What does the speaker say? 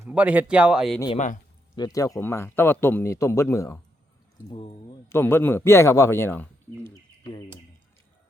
บ่ได้เฮ็ดแจ่วไอ้นี่มาเฮ็ดแจ่วขมมา แต่ว่าต้มนี่ต้มเบิดมื้อเอา โอ้ย ต้มเบิดมื้อ เปียครับว่าพ่อใหญ่หนอง เปียอยู่นะ